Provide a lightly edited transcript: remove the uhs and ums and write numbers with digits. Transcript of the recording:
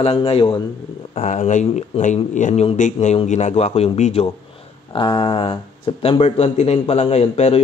Lang ngayon, ngayon yan yung date ngayong ginagawa ko yung video. September 29 pa lang ngayon, pero